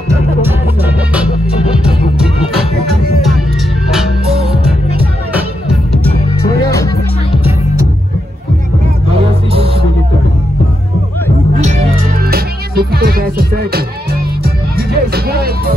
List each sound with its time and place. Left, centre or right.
0.1 s music: centre
6.5 s music: centre
9.5 s music: centre
11.5 s music: right